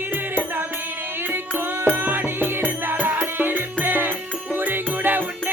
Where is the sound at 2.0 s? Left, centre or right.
Right.